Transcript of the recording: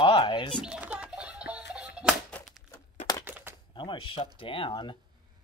Eyes. Almost shut down.